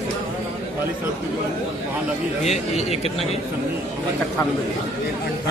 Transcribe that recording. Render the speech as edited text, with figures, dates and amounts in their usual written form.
काली सड़क पे जो वहाँ लगी है। ये कितना की? 98।